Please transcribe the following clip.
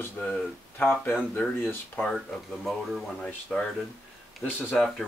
The top end dirtiest part of the motor when I started. This is after